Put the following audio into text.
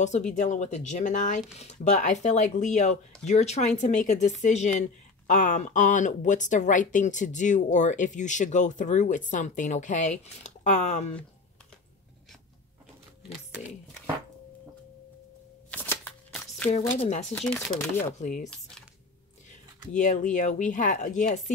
Also be dealing with a Gemini, but I feel like, Leo, you're trying to make a decision on what's the right thing to do, or if you should go through with something, okay? Let's see. Spirit, what are the messages for Leo, please? Yeah, Leo, we have, yeah, see,